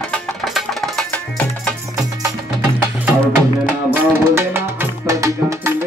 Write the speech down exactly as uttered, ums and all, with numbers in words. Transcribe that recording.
ভাও বোঝে না, ভাও বোঝে না, আন্তাজি গান তুলে।